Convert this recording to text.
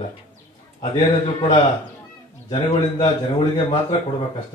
ಅದೇನಿದ್ರು ಕೂಡ ಜನಗಳಿಂದ ಜನಗಳಿಗೆ ಮಾತ್ರ ಕೊಡ್ಬೇಕಷ್ಟೇ.